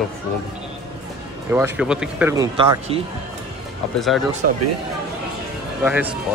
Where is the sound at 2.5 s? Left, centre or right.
Centre.